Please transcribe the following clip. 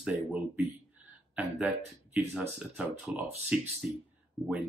there will be, and that gives us a total of 60 when